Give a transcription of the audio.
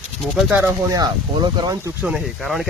મોકલતા રહો અને આ ફોલો કરવાનું ચૂકશો નહીં, કારણ કે.